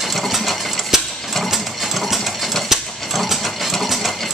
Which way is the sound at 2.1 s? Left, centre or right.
Centre.